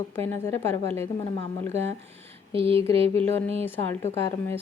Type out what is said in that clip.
వేసుకోకపోయినా సరే పర్వాలేదు. మనం మామూలుగా ఈ గ్రేవీలోని సాల్ట్ కారం.